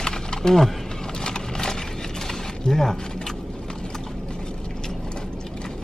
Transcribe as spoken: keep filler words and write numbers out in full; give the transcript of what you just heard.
Mm. Yeah.